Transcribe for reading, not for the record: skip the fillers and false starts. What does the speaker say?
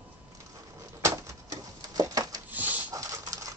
(no speech)